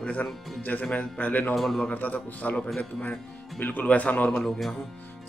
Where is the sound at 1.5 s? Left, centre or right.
Centre.